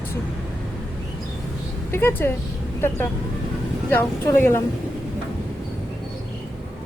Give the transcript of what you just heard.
ঠিক আছে, টাটা, যাও, চলে গেলাম।